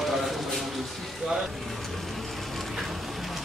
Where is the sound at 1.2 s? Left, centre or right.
Right.